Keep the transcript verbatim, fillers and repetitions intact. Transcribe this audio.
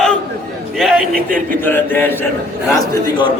এই নীতির ভিতরে দেশের রাজনীতি করব।